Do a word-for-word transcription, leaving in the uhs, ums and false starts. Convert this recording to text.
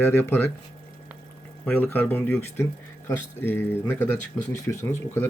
Ayar yaparak mayalı karbondioksitin kaç, e, ne kadar çıkmasını istiyorsanız o kadar.